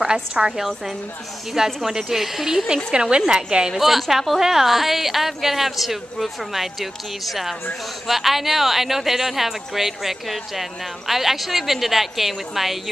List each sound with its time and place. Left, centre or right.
0.0 s a woman's voice: centre
3.7 s speech: centre